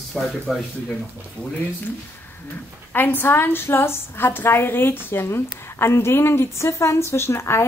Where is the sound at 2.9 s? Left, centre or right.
Left.